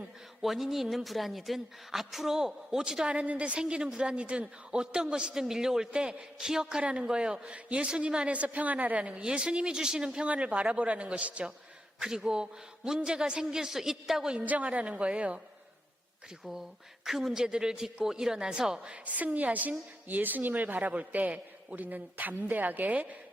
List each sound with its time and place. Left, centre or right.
0.4 s a woman's voice: centre; by 11.5 s right
11.9 s a woman's voice: centre
14.3 s a woman's voice: right
16.4 s a woman's voice: centre
19.0 s a man's voice: right